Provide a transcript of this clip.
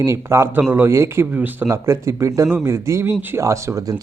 ప్రార్థనలో ఏకీభవిస్తున్న ప్రతి బిడ్డను మీరు దీవించి ఆశీర్వదించండి.